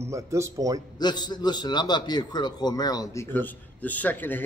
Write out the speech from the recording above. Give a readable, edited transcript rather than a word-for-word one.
At this point. Listen, I'm not being critical of Maryland because the second